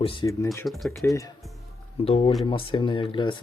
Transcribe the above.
Посібничок такий доволі масивний, як для.